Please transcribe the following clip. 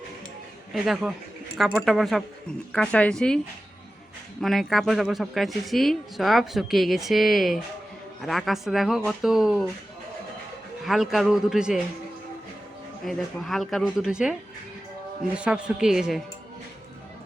এই দেখো কাপড় টাপড় সব কাচাইছি, মানে কাপড় টাপড় সব কাচেছি, সব শুকিয়ে গেছে। আর আকাশটা দেখো কত হালকা রোদ উঠেছে, এই দেখো হালকা রোদ উঠেছে, সব শুকিয়ে গেছে।